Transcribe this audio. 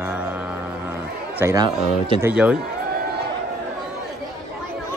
Xảy ra ở trên thế giới.